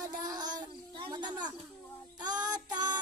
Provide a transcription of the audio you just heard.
Matana. Tata.